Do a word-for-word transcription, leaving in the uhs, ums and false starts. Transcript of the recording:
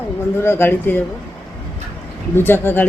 বন্ধুরা, গাড়িতে যাব, দু চাকা গাড়ি।